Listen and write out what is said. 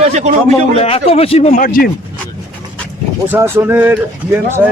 সম্ভব না, এত বেশি মার্জিন। প্রশাসনের ডিএম সাহেব।